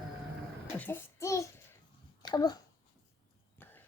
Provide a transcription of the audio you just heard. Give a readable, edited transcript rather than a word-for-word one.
খাবো।